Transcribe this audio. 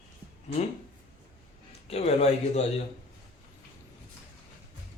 કેમ વહેલો આવી ગયો તો આજે?